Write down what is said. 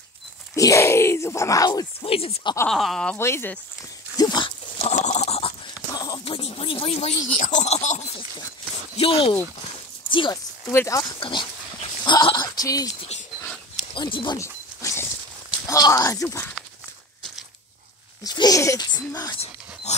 Yay, super Maus. Wo ist es? Oh, wo ist es? Super. Oh, oh, Bunny, Bunny, Bunny, Bunny. Oh, super. Sigurd, du willst auch? Komm her. Oh, tschüss. Und die Bunny. Wo ist es? Oh, super. Spitzenmaus. Oh.